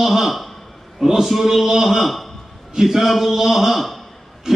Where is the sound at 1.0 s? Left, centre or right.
Centre.